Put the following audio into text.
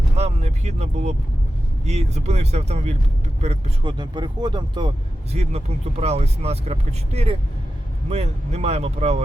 Нам необхідно було б і зупинився автомобіль перед пішохідним переходом, то згідно пункту правил 18.4 ми не маємо права.